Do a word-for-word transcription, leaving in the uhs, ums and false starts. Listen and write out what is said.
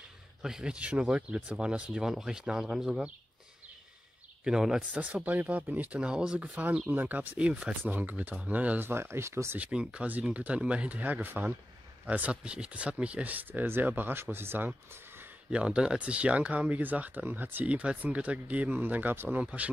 Richtig schöne Wolkenblitze waren das und die waren auch recht nah dran sogar. Genau, und als das vorbei war, bin ich dann nach Hause gefahren und dann gab es ebenfalls noch ein Gewitter. Ne? Ja, das war echt lustig. Ich bin quasi den Gewittern immer hinterhergefahren. Also das hat mich echt, das hat mich echt äh, sehr überrascht, muss ich sagen. Ja, und dann, als ich hier ankam, wie gesagt, dann hat es hier ebenfalls ein Gewitter gegeben und dann gab es auch noch ein paar schöne